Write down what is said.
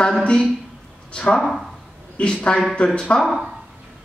शान्ति छ, स्थायित्व छ।